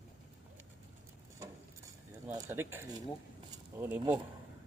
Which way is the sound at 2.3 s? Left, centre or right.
Centre.